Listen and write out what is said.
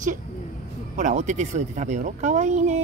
ほら、お手手添えて食べよろ。かわいいね。